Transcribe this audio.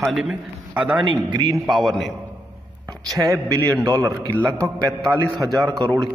हाल ही में Adani green power ने 6 billion dollar की लगभग 45,000 करोड़।